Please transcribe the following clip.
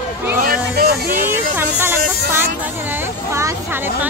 और अभी शाम का लगभग 5 बज रहा है, 5 5:30।